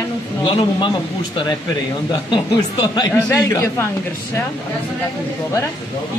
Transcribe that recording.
Uglavnom mu mama pušta repere i onda uz to najviše igra. Veliki je fan Gršea, ako se tako izgovara.